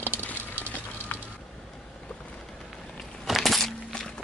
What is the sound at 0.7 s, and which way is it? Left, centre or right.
Vehicle, left.